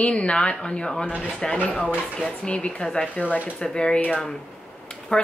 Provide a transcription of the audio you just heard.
Lean not on your own understanding always gets me because I feel like it's a very